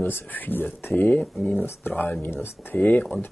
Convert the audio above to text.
Minus 4t minus 3 minus t und